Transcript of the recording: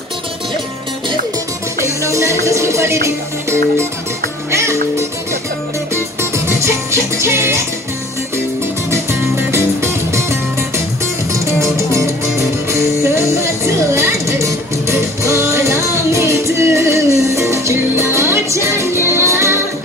Tengok orang menari terus lupa lirik. Ya. Cek, cek, cek. Kebetulan malam itu cuacanya.